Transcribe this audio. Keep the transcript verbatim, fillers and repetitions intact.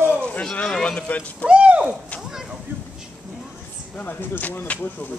There's another one the bench. Woo! Ben, I think there's one in the bush over